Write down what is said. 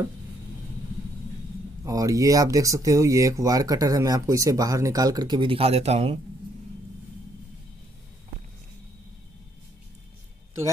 और ये आप देख सकते हो ये एक वायर कटर है, मैं आपको इसे बाहर निकाल करके भी दिखा देता हूँ। तो।